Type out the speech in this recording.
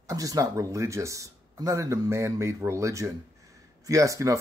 I'm just not religious. I'm not into man-made religion. If you ask enough